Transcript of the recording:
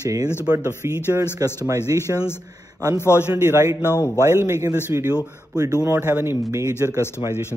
Changed, but the features, customizations, unfortunately right now while making this video, we do not have any major customizations.